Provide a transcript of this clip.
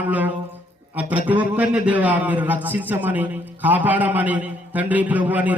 ప్రతి ఒక్కరిని దేవా మీరు రక్షించమని, కాపాడమని తండ్రి ప్రభు అని.